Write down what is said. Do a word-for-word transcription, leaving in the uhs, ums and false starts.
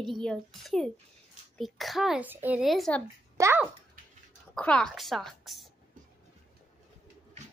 Video too, because it is about Croc Socks.